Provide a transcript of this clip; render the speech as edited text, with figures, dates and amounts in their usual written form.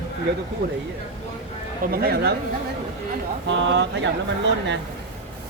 เดี๋ยวจะคู่เลย พอมันขยับแล้ว พอขยับแล้วมันล่นนะ